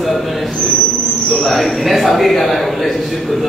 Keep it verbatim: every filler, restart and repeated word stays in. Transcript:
Out there and shit. So like, and that's how we got like a relationship with.